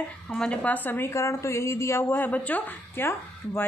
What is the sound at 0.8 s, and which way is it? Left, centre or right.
A woman's voice, left.